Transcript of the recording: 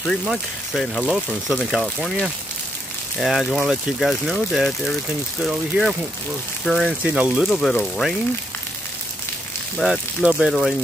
Street Monk saying hello from Southern California. And I just want to let you guys know that everything's good over here. We're experiencing a little bit of rain, but a little bit of rain.